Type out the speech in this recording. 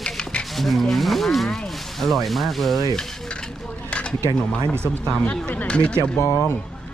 อร่อยมากเลย มีแกงหน่อไม้ มีส้มตำมีแจ่วบอง